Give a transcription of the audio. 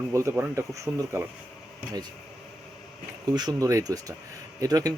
বলতে পারেন, এটা খুব সুন্দর কালার। এই যে খুবই সুন্দর এই ড্রেসটা, এটাও কিন্তু।